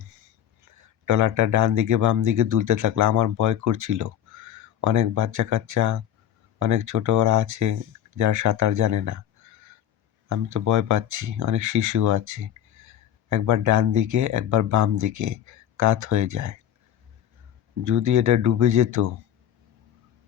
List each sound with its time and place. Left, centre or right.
0.7 s speech: right
10.2 s speech: right
17.8 s speech: right